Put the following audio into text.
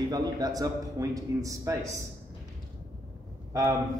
Value, that's a point in space.